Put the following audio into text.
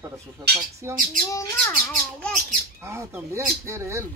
Para su refacción. Ah, también quiere él.